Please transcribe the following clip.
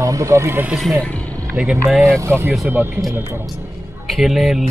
हम तो काफ़ी प्रैक्टिस में है, लेकिन मैं काफ़ी अरसे बाद खेलने लग पड़ा। खेलने।